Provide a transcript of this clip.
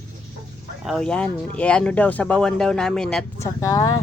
Oh, yan. Eh, ano daw, sabawan daw namin at saka.